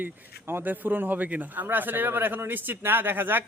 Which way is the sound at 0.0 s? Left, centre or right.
Right.